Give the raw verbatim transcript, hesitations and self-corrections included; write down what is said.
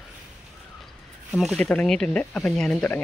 അമ്മുക്കുട്ടി തുടങ്ങിയിട്ടുണ്ട്, അപ്പം ഞാനും തുടങ്ങി.